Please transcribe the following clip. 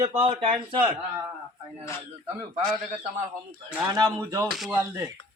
પાવ ટાઈમસર. હા, ફાઇનલ આવજો. તમે ઉભા રહો તો કે તમારે હોમું કરે. ના ના, હું જાઉં, તું હાલ દે.